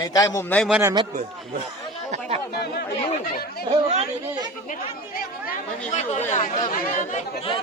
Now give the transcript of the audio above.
ใต้มุมไหนเหมือนอันเม็ดเบอร์ ไม่มี